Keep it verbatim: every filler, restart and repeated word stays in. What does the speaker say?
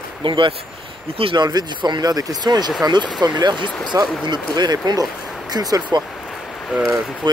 Donc bref, du coup je l'ai enlevé du formulaire des questions et j'ai fait un autre formulaire juste pour ça où vous ne pourrez répondre qu'une seule fois. Euh, vous pourrez